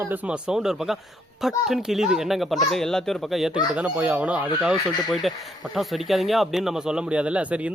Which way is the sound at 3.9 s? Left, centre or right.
Right.